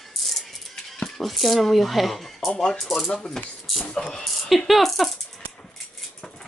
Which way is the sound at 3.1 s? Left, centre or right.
Left.